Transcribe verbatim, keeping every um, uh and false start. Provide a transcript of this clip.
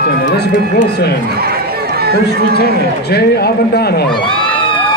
Elizabeth Wilson. First Lieutenant Jay Avendano.